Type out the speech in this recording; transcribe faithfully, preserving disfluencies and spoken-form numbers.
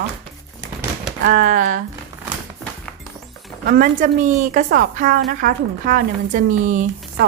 เอ่อ มันจะมีกระสอบข้าวนะคะ ถุงข้าวเนี่ยมันจะมี